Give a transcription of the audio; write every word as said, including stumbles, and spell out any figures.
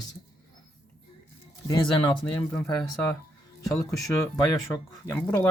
Denizlerin Altında yirmi bin Fersah, Çalı Kuşu, BioShock. Yani buralar.